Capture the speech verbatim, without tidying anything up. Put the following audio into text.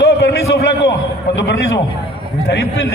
Todo permiso, flaco. Con tu permiso. Está bien pendejo.